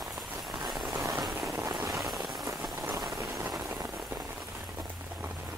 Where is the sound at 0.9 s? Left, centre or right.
Right.